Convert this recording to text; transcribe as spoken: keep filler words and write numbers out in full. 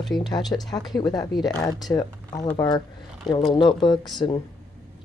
After you attach it, how cute would that be to add to all of our, you know, little notebooks and